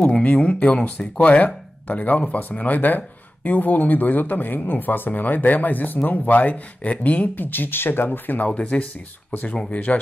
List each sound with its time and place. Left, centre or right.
0.0 s speech: left
7.4 s speech: left
8.5 s speech: left